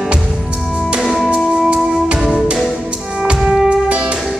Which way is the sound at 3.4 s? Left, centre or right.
Centre.